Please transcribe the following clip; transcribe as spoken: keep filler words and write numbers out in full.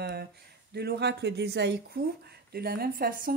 De l'oracle des haïkus, de la même façon.